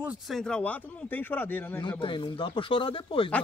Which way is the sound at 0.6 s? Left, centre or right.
Left.